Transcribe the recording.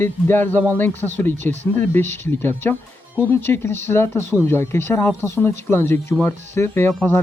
Diğer zamanda en kısa süre içerisinde de 5 kişilik yapacağım. Kodun çekilişi zaten sonucu arkadaşlar. Hafta sonu açıklanacak, cumartesi veya pazar.